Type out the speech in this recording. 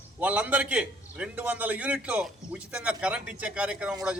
వాళ్ళందరికీ 200 యూనిట్లు ఉచితంగా కరెంట్ ఇచ్చే కార్యక్రమం కూడా.